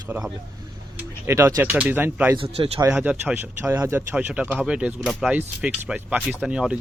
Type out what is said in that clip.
করা হবে। এটা হচ্ছে একটা ডিজাইন, প্রাইস হচ্ছে 6600, 6600 টাকা হবে ড্রেসগুলো price, fixed price, Pakistani.